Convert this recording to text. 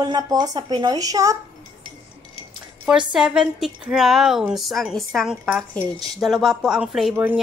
Na po sa Pinoy Shop for 70 crowns ang isang package. Dalawa po ang flavor niya.